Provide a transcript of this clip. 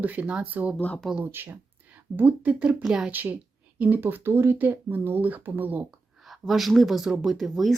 До фінансового благополуччя. Будьте терплячі і не повторюйте минулих помилок. Важливо зробити висновки.